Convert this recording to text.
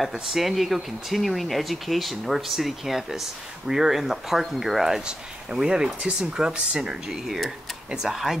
At the San Diego Continuing Education North City campus. We are in the parking garage, and we have a ThyssenKrupp Synergy here. It's a high